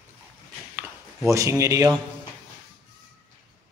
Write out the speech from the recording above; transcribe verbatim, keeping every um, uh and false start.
Washing area.